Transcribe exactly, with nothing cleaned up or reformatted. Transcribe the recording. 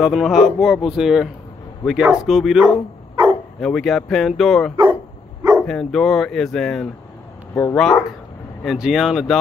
Southern Ohio Boerboels here. We got Scooby-Doo and we got Pandora. Pandora is in Barack and Gianna.